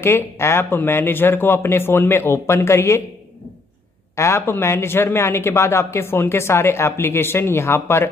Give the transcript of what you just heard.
के app manager को अपने फ़ोन में ओपन करिए। ऐप मैनेजर में आने के बाद आपके फ़ोन के सारे एप्लीकेशन यहाँ पर